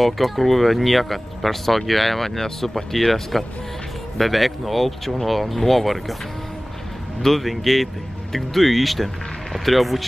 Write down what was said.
Tokio krūvio niekad per savo gyvenimą nesu patyręs, kad beveik nualpčiau nuo nuovargio. Du vingeitai, tik du ištempė, o turėjo būt.